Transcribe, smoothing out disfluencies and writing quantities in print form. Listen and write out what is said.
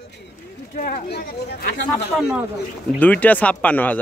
দুইটা 56,000।